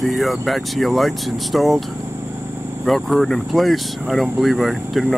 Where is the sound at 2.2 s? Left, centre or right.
Right.